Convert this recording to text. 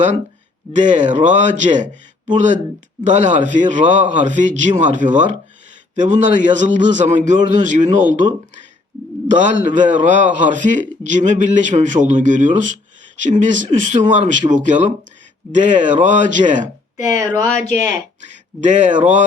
D, R, C. Burada dal harfi, ra harfi, cim harfi var. Ve bunlar yazıldığı zaman gördüğünüz gibi ne oldu? Dal ve ra harfi cime birleşmemiş olduğunu görüyoruz. Şimdi biz üstün varmış gibi okuyalım. D, R, C. D, R, C. D, R,